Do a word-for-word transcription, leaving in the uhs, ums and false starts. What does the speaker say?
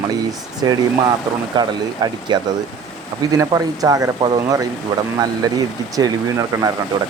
നമ്മൾ ഈ സൈഡിൽ മാത്രമാണ് കടൽ അടിക്കാത്തത്. അപ്പോൾ ഇതിനെ പറയും ചാകരപ്പദം എന്ന് പറയും. ഇവിടെ നല്ല രീതിക്ക് ചെളി വീണ് കിടക്കണ ഇവിടെ.